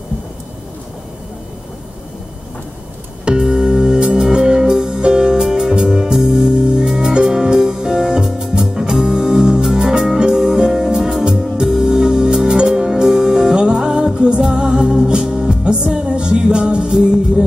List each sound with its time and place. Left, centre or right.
3.3 s music: right
14.2 s music: right